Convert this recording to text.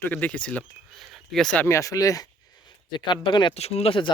দেখেছিলাম, ঠিক আছে। আমি আসলে যে কাঠবাগান এত সুন্দর আছে।